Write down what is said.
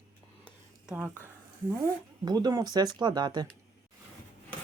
Так, ну, будемо все складати.